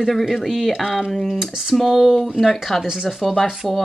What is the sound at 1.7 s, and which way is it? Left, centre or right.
Speech, centre.